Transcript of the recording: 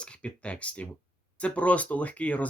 Підтекстів. Це просто легкий.